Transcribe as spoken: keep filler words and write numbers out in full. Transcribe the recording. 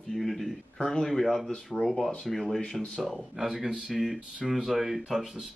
Unity. Currently we have this robot simulation cell. As you can see, as soon as I touch the